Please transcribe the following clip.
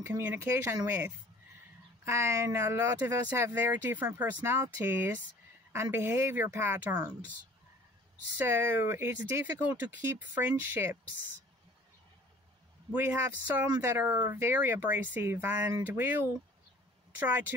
Communication with. And a lot of us have very different personalities and behavior patterns. So it's difficult to keep friendships. We have some that are very abrasive and will try to